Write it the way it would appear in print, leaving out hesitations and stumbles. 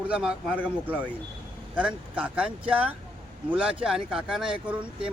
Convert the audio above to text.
पुढचा मार्ग मोकळा होईल. कारण काकांच्या मुलाच्या आणि काकांना हे करून ते.